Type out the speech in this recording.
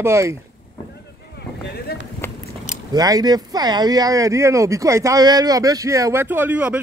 Boy. Right, the fire already, you know, because it's a real rubbish here. Where all the rubbish?